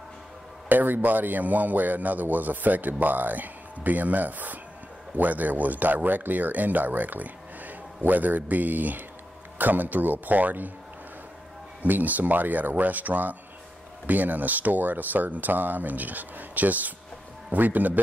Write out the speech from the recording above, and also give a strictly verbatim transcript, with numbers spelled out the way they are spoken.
Everybody in one way or another was affected by B M F, whether it was directly or indirectly, whether it be coming through a party, meeting somebody at a restaurant, being in a store at a certain time, and just, just reaping the